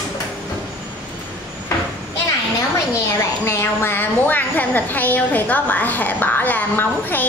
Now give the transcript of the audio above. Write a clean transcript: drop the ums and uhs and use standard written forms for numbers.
Cái này nếu mà nhà bạn nào mà muốn ăn thêm thịt heo thì có thể bỏ là móng heo.